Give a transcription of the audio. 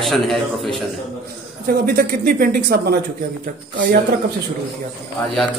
Passion है, profession है। अच्छा, अभी तक कितनी पेंटिंग्स आप बना चुके हैं अभी तक? यात्रा कब से शुरू हुई थी आपकी? आज यात्रा।